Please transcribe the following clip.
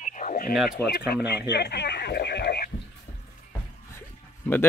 And that's what's coming out here. But